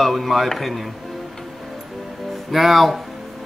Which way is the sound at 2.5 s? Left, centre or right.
Centre.